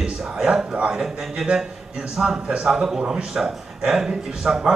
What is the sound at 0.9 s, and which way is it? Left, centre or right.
Speech, centre.